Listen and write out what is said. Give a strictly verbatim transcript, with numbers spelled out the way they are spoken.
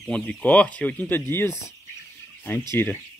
Ponto de corte, oitenta dias a gente tira.